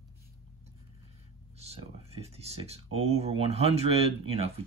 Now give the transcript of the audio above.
So 56 over 100, you know, if we